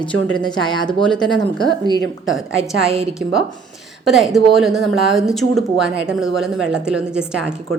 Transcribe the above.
അരിച്ചുകൊണ്ടിരുന്ന ചായ അതുപോലെ തന്നെ നമുക്ക് വീഴും കേട്ടോ ചായ ഇരിക്കുമ്പോൾ. അപ്പോൾ ഇതുപോലെ ഒന്ന് നമ്മൾ ആ ഒന്ന് ചൂട് പോകാനായിട്ട് നമ്മൾ ഇതുപോലെ ഒന്ന് വെള്ളത്തിലൊന്ന് ജസ്റ്റ് ആക്കി.